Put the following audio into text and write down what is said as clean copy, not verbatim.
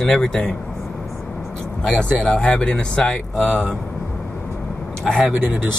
And everything. Like I said, I'll have it in the site. I have it in the